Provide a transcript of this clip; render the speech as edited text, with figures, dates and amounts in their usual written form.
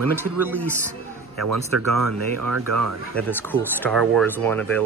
Limited release. Yeah, once they're gone, they are gone. They have this cool Star Wars one available.